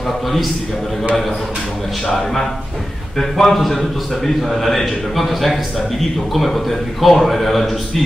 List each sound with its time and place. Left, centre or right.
2.0 s a man's voice: centre